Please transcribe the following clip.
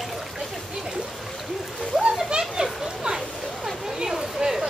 Petre, snimaj. Bože, Petre, snimaj, snimaj, Petre.